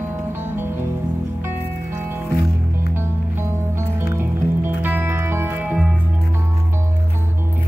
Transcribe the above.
(no speech)